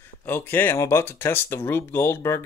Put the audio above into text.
Okay, I'm about to test the Rube Goldberg